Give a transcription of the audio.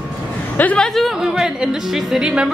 This reminds me when we were in Industry City. Remember?